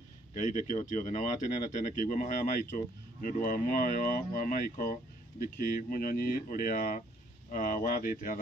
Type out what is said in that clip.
Ngai Ithe kĩhoti othe na wa tene na tene, kĩigua mahoya maitũ nĩ ũndũ wa muoyo wa Michael Ndiki Munyonyi ũrĩa wathĩte.